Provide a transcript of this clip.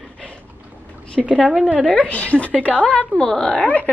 She could have another. She's like, I'll have more.